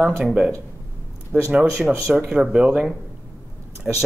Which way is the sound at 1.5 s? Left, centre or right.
Centre.